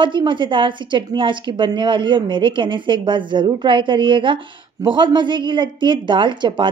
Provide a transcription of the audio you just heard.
बहुत ही मज़ेदार सी चटनी आज की बनने वाली है और मेरे कहने से एक बार ज़रूर ट्राई करिएगा, बहुत मज़े की लगती है। दाल चपाती।